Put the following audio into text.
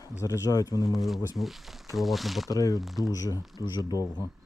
Заряджають вони мою 8 кВт батарею дуже-дуже довго.